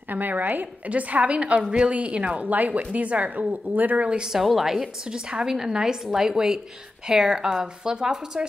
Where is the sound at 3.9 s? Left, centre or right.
Right.